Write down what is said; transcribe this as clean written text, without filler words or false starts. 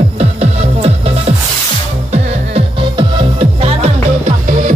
Saan ang lupa?